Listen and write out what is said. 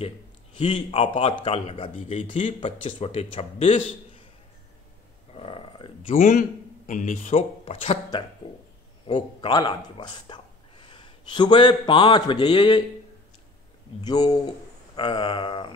ही आपातकाल लगा दी गई थी 25/26 जून 1975 को। वो काला दिवस था। सुबह 5 बजे जो।